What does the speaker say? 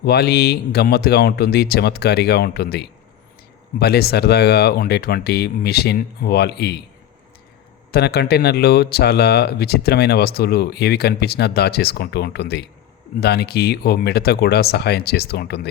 వాలి గమ్మత్తుగా ఉంటుంది, చమత్కారిగా ఉంటుంది. భలే సరదాగా ఉండేటువంటి మిషన్ వాల్ ఈ. తన కంటైనర్లో చాలా విచిత్రమైన వస్తువులు ఏవి కనిపించినా దాచేసుకుంటూ ఉంటుంది. దానికి ఓ మిడత కూడా సహాయం చేస్తూ ఉంటుంది.